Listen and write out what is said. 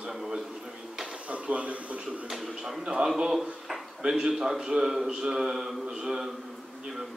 Zajmować różnymi aktualnymi, potrzebnymi rzeczami, no albo będzie tak, że nie wiem,